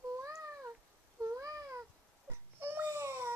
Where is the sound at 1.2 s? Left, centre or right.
Right.